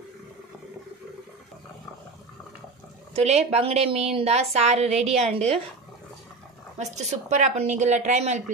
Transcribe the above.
ತುಲೆ ಬಂಗಡೆ ಮೀನ್ದ ಸಾರು ready and ಮಸ್ತ್ super ಆಪುಂಡು. ನಿಗುಲ ಟ್ರೈ ಮಲ್ಪಲೆ.